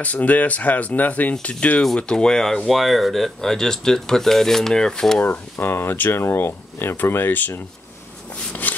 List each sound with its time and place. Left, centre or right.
0.0 s speech: left
2.1 s speech: centre
5.2 s speech: left
8.6 s wood: left